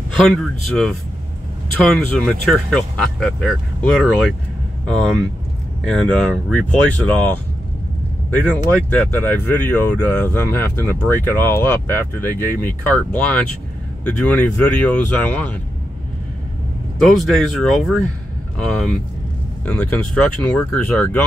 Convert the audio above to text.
Hundreds of tons of material out of there, literally, and replace it all. They didn't like that I videoed them having to break it all up after they gave me carte blanche to do any videos I want. Those days are over, and the construction workers are gone.